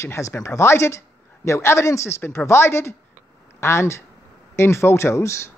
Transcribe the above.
Has been provided, no evidence has been provided, and in photos.